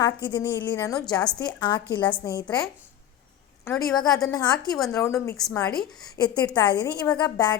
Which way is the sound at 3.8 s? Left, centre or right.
Centre.